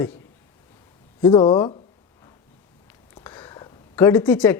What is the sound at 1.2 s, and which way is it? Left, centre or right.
Speech, centre.